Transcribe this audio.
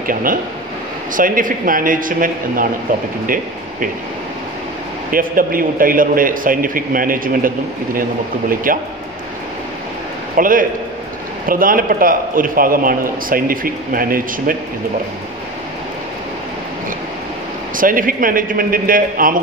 ടോപ്പിക്കാണ് scientific management എന്നാണ് ടോപ്പിക്കിന്റെ പേര്. FW ടൈലറുടെ scientific management എന്നും ഇതിനെ നമുക്ക് വിളിക്കാം. വളരെ പ്രധാനപ്പെട്ട ഒരു ഭാഗമാണ് സയൻറ്റിഫിക് മാനേജ്മെൻറ്റ് എന്ന് പറയുന്നത്. സയൻറ്റിഫിക് മാനേജ്മെൻറ്റിന്റെ ആമുഖ.